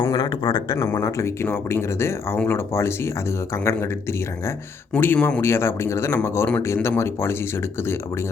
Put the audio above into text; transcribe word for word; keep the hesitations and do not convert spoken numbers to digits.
அவங்க நாட்டு ப்ராடக்ட்டை நம்ம நாட்டில் விற்கணும் அப்படிங்கிறது அவங்களோட பாலிசி. அது கங்கணம் கட்டிட்டு திரியிறாங்க. முடியுமா முடியாதா அப்படிங்கிறத நம்ம கவர்மெண்ட் எந்த மாதிரி பாலிசிஸ் எடுக்குது அப்படிங்கிறது.